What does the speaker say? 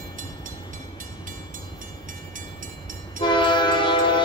(no speech)